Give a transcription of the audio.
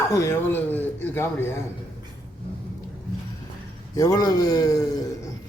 எவ்வளவு இது காமெடியா? எவ்வளவு?